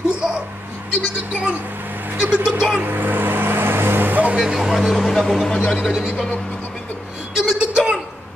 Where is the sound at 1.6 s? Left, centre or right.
Right.